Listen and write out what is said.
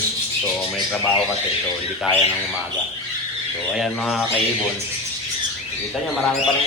So may trabaho kasi, so hindi kaya ng umaga. So ayan mga kaibon. Kita nyo, marami pa rin.